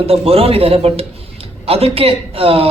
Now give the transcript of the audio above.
ಅಂತ ಬರೋರಿದ್ದಾರೆ. ಬಟ್ ಅದಕ್ಕೆ.